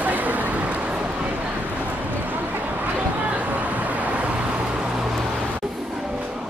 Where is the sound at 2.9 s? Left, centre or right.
Right.